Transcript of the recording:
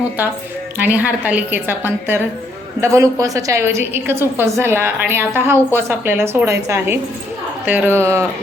होता आणि हरतालिकेचा पण, तर डबल उपवासाच्या ऐवजी एकच उपवास झाला आणि आता हा उपवास आपल्याला सोडायचा आहे. तर.